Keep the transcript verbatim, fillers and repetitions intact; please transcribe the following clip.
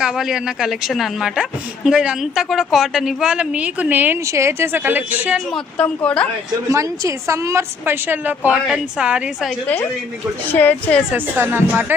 కావాలి అన్న కలెక్షన్ అన్నమాట. ఇంకా ఇదంతా కూడా కాటన్. ఇవాళ మీకు నేను షేర్ చేసే కలెక్షన్ మొత్తం కూడా మంచి summer special cotton saris అయితే షేర్ చేసేస్తాను అనమాట.